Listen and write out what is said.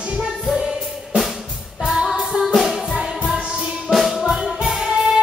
真啊济，打算袂知嘛是无关系。